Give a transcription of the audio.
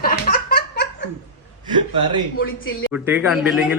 കുട്ടി കണ്ടില്ലെങ്കിൽ.